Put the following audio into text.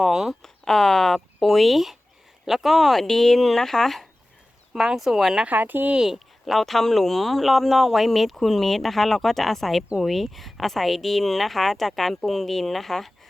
ของ ปุ๋ย แล้วก็ดินนะคะ บางส่วนนะคะที่เราทำหลุมรอบนอกไว้เมตรคูณเมตรนะคะ เราก็จะอาศัยปุ๋ยอาศัยดินนะคะ จากการปรุงดินนะคะ